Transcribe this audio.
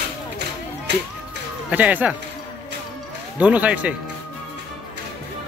अच्छा ऐसा दोनों साइड से।